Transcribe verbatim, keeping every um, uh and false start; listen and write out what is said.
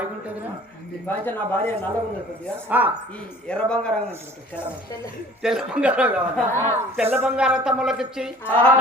ఉంటుందిరా. ఈ బాధ్యత నా భార్య నల్లగా ఉన్నది కొద్దిగా. ఆ. ఈ ఎర్ర బంగారం మంచిగా ఉంటుంది, తెల్ల బంగారం. తెల్ల బంగారం కావాలి. తెల్ల బంగారం తమ్ముళ్ళకి ఇచ్చి.